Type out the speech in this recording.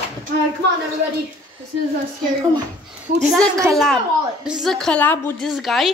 Alright, come on, everybody. This is a scary one. This is a collab. This is a collab with this guy.